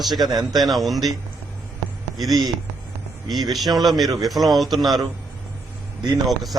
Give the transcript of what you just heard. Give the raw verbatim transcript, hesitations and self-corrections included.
ఆవశ్యకత ఎంతైనా ఉంది. ఇది ఈ విషయంలో మీరు విఫలం అవుతున్నారు. దీన్ని ఒకసారి.